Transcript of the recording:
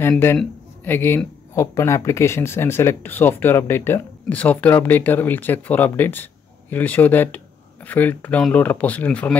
And then again open applications and select software updater. The software updater will check for updates. It will show that failed to download repository information.